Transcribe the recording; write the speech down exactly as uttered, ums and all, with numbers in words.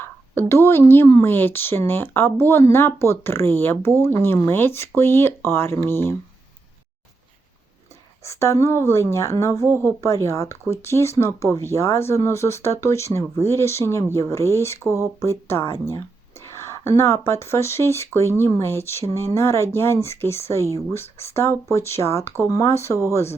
До Німеччини або на потребу німецької армії. Становлення нового порядку тісно пов'язано з остаточним вирішенням єврейського питання. Напад фашистської Німеччини на Радянський Союз став початком масового.